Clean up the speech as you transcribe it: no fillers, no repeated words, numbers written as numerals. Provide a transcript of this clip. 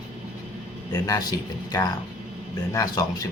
เดินหน้า 4 เป็น 9 เดินหน้า 2